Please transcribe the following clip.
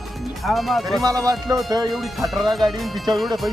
हा. तरी मला वाटलं होतं एवढी खटरा गाडी आणि तिच्यावर एवढे पैसे.